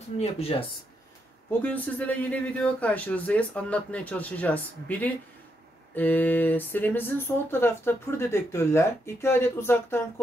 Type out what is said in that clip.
Yapacağız. Bugün sizlere yeni video karşınızdayız. Anlatmaya çalışacağız. Biri serimizin sol tarafta pır dedektörler, 2 adet uzaktan.